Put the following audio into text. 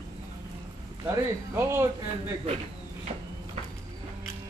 Larry, load and make ready.